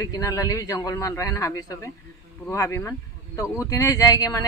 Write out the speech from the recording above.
किनार लली भी जंगल मन रहे ना हाबी सबे पुरु हाबी मन, तो उ तिने जाए के माने।